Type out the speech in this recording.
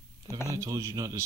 Haven't I told you not to